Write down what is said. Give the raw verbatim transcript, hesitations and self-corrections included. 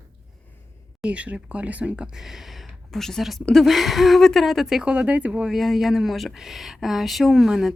Їж рибку, Алісунька. Боже, зараз буду витирати цей холодець, бо я, я не можу. Що у мене?